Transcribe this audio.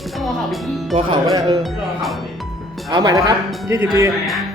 ต้องงอเข่าไปที่ ตัวเข่าก็ได้เออ เอาใหม่นะครับ20ที นะ